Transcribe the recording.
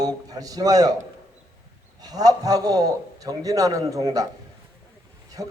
발심하여 화합하고 정진하는 종단.